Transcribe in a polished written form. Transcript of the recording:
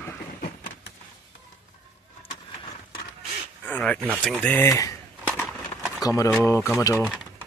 Alright, nothing there. Commodore, Commodore.